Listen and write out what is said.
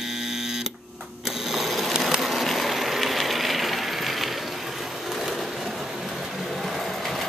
(no speech)